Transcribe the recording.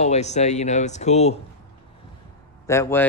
Always say, you know, it's cool. That way.